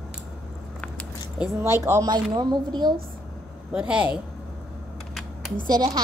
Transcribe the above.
Isn't like all my normal videos, but hey, you said it.